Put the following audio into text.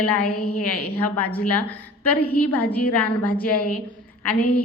आहे ह्या भाजीला. तर ही भाजी रानभाजी आहे आणि.